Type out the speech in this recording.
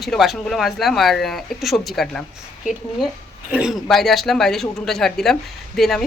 ছিল, বাসনগুলো মাজলাম আর একটু সবজি কাটলাম, কেটে নিয়ে বাইরে আসলাম। বাইরে এসে উঠোনটা ঝাড় দিলাম। দেন আমি।